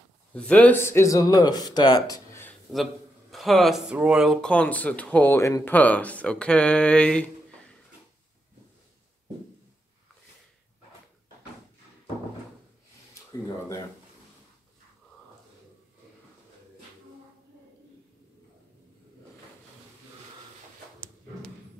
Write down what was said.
This is a lift at the Perth Royal Concert Hall in Perth, okay? We can go there.